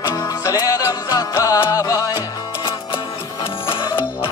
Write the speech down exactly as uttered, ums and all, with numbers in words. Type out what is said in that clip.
Следом за тобой.